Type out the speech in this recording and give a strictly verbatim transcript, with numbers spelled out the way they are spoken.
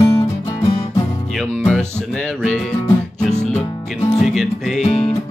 You're mercenary, just looking to get paid.